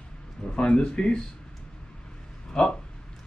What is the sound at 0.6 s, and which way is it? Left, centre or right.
Speech, left.